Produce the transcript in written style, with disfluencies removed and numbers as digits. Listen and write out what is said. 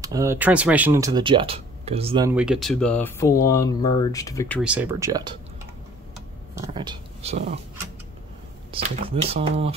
Transformation into the jet, because then we get to the full-on merged Victory Saber jet. Alright, so let's take this off.